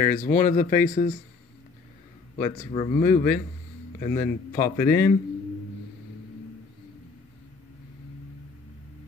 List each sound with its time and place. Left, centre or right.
0.0 s speech: left
2.3 s speech: left
4.1 s a man's voice: centre